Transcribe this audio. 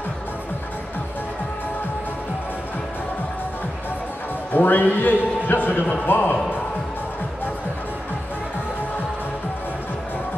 488, Jessica McLeod.